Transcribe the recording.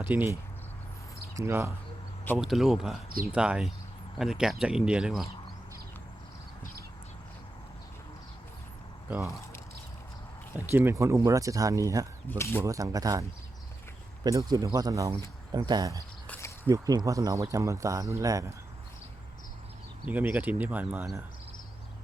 ที่นี่ นี่ก็พระพุทธรูปฮะหินทรายน่าจะแกะจากอินเดียหรือเปล่า ก็ อาจารย์กิมเป็นคนอุบลราชธานีฮะบวชพระสังฆทาน เป็นลูกศิษย์หลวงพ่อสนองตั้งแต่ ยุคที่หลวงพ่อสนองประจำพรรษารุ่นแรกอะ นี่ก็มีกฐินที่ผ่านมานะ